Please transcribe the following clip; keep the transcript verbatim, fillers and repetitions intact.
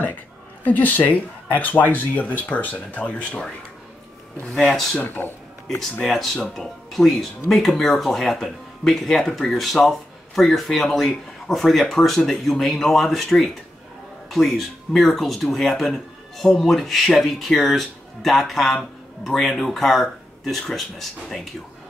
And just say X Y Z of this person and tell your story. That simple. It's that simple. Please make a miracle happen. Make it happen for yourself, for your family, or for that person that you may know on the street. Please, miracles do happen. Homewood Chevy Cares dot com, brand new car this Christmas. Thank you.